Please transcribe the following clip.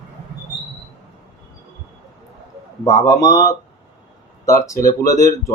বাবা মা তার ছেলেপুলেদের।